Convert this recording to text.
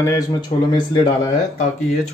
मैंने इसमें छोलों में इसलिए डाला है ताकि ये।